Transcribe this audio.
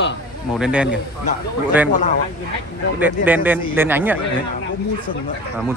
Màu đen đen kìa. Bộ đen đen đen đen đen nhánh ạ. Đấy. À,